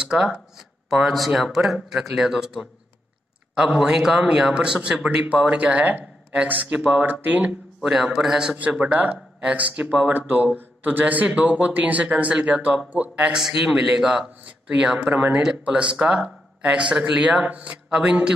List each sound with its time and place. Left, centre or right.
0.0 s speech: centre; by 7.5 s right
7.8 s speech: centre
8.5 s speech: right
10.1 s speech: right
13.3 s speech: centre
15.6 s speech: centre
17.8 s a man's voice: centre